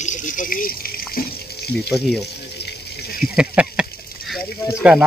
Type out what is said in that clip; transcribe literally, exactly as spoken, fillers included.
दीपक ही है वो। उसका नाम।